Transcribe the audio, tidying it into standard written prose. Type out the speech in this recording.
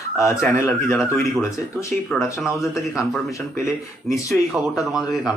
Channel আর কি যারা তৈরি করেছে। তো সেই প্রোডাকশন হাউসের থেকে কনফার্মেশন পেলে নিশ্চয়ই এই খবরটা তোমাদেরকে।